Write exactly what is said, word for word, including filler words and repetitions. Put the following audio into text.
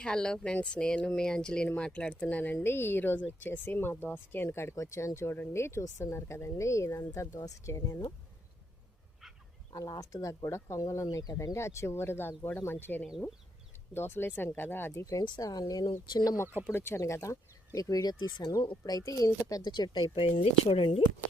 Hello friends, నేను మీ అంజలిని మాట్లాడుతున్నానండి. ఈరోజు వచ్చేసి మా దోస చేను కాడికి వచ్చాను. చూడండి, చూస్తున్నారు కదండి, ఇదంతా దోస చేను. ఆ లాస్ట్ దాకా కూడా కొంగలు ఉన్నాయి కదండి, ఆ చివరి దాకా కూడా మంచిగా నేను దోసలు వేసాను కదా అది ఫ్రెండ్స్. నేను చిన్న మొక్కప్పుడు వచ్చాను కదా, మీకు వీడియో తీసాను. ఇప్పుడైతే ఇంత పెద్ద చెట్టు అయిపోయింది చూడండి.